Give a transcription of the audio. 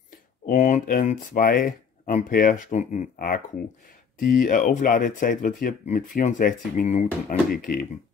Und ein 2 Ampere-Stunden Akku. Die Aufladezeit wird hier mit 64 Minuten angegeben.